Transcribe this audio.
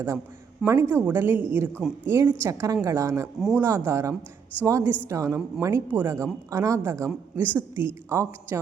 மனித உடலில் இருக்கும் 7 சக்கரங்களான மூலாதாரம், சுவாதிஷ்டானம், மணிப்பூரகம், அநாதகம், விசுத்தி, ஆக்ஞா.